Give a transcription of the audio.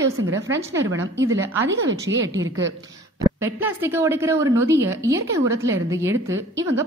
French நிறுவனம் இதுல அதிக வெற்றியை எட்டியிருக்கு. பெட் பிளாஸ்டிக்கை உடைக்கிற ஒரு நொதிய இயற்கை உரத்துல இருந்து எடுத்து இவங்க